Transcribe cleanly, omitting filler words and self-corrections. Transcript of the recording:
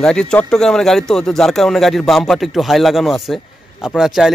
গাড়িটি চট্টগ্রামের গাড়ি তো যার কারণে গাড়ির বাম্পারটা একটু হাই লাগানো আছে। আপনারা চাইলে।